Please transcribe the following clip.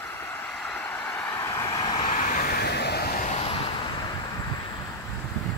(no speech)